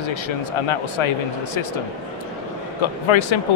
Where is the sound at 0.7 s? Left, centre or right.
Left.